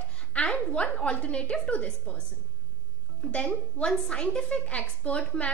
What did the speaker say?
and one alternative to this person. Then one scientific expert,